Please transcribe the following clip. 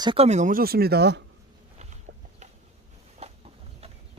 색감이 너무 좋습니다.